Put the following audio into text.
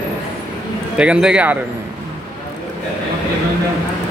সেখান থেকে আর।